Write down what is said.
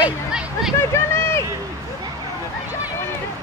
Let's go, Johnny!